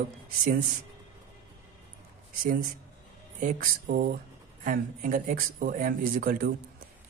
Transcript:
Since XOM, angle XOM is equal to